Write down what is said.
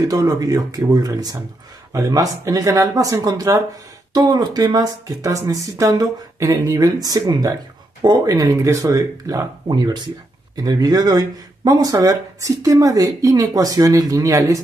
De todos los videos que voy realizando. Además, en el canal vas a encontrar todos los temas que estás necesitando en el nivel secundario o en el ingreso de la universidad. En el video de hoy vamos a ver sistema de inecuaciones lineales.